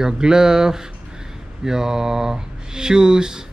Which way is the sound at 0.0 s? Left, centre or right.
Centre.